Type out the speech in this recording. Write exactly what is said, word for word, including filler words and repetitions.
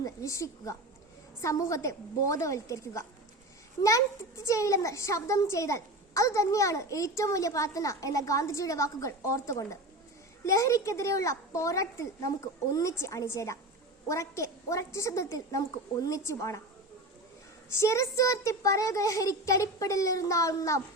രക്ഷിക്കുക, സമൂഹത്തെ ബോധവൽക്കരിക്കുക. ഞാൻ തെറ്റ് ചെയ്യില്ലെന്ന് ശപഥം ചെയ്താൽ അത് തന്നെയാണ് ഏറ്റവും വലിയ പ്രാർത്ഥന എന്ന ഗാന്ധിജിയുടെ വാക്കുകൾ ഓർത്തുകൊണ്ട് ലഹരിക്കെതിരെയുള്ള പോരാട്ടത്തിൽ നമുക്ക് ഒന്നിച്ച് അണിചേരാം. ഉറക്കെ ഉറച്ച ശബ്ദത്തിൽ നമുക്ക് ഒന്നിച്ചു പാടാം. ശിരസ്സുയർത്തി പറയുക, ലഹരിക്കടിപ്പെടില്ലൊരു നാളും നാം.